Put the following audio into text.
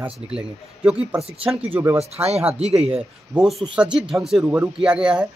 यहाँ से निकलेंगे, क्योंकि प्रशिक्षण की जो व्यवस्थाएं यहाँ दी गई है वो सुसज्जित ढंग से रूबरू किया गया है।